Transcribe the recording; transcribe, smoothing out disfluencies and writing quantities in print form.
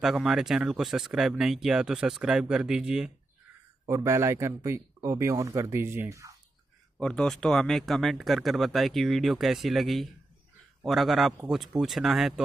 तक हमारे चैनल को सब्सक्राइब नहीं किया तो सब्सक्राइब कर दीजिए और बेल आइकन को भी ऑन कर दीजिए। और दोस्तों, हमें कमेंट कर कर बताएं कि वीडियो कैसी लगी, और अगर आपको कुछ पूछना है तो।